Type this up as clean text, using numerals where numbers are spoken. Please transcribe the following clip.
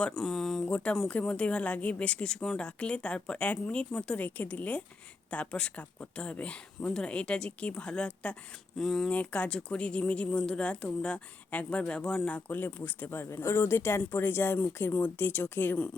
গোটা মুখের মধ্যে এবার লাগিয়ে বেশ কিছুক্ষণ রাখলে তারপর 1 মিনিট মতো রেখে দিলে তারপর স্ক্রাব করতে হবে। বন্ধুরা, এটা যে কি ভালো একটা কার্যকরী রেমেডি বন্ধুরা, তোমরা একবার ব্যবহার না করলে বুঝতে পারবে না। রোদে ট্যান পড়ে যায় মুখের মধ্যে, চোখের।